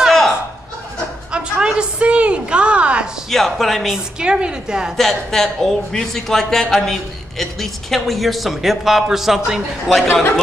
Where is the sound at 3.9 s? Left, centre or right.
Centre.